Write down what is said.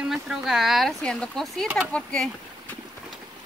En nuestro hogar haciendo cositas porque